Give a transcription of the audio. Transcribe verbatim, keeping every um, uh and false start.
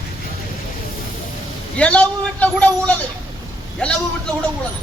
எளவு வீட்டுல கூட ஊழல், எளவு வீட்டுல கூட ஊழல்.